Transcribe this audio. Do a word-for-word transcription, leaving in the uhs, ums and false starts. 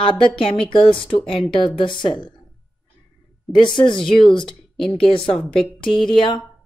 other chemicals to enter the cell. This is used in case of bacteria.